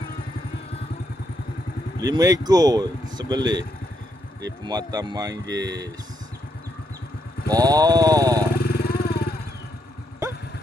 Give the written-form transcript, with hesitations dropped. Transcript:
5 ekor sebelih di Pematang Manggis. Wah.